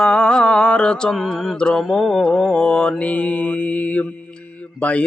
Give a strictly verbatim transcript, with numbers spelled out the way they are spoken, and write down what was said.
Chandramani.